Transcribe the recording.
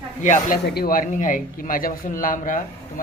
ही आपल्यासाठी वॉर्निंग आहे की माझ्यापासून लांब राहा. तुम्हाला.